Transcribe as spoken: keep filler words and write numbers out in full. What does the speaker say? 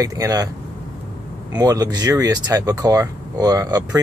In a more luxurious type of car or a premium.